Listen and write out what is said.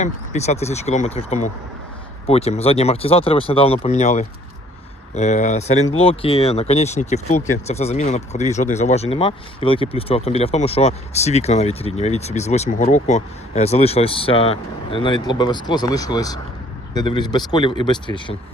50 тисяч кілометрів тому. Потім задні амортизатори ось недавно поміняли. Салінблоки, наконечники, втулки. Це все замінено, по ходовій жодних зауважень нема. І великий плюс цього автомобіля в тому, що всі вікна навіть рідні. Уявіть собі, з 8-го року залишилося, навіть лобове скло залишилось, я дивлюсь, без сколів і без тріщин.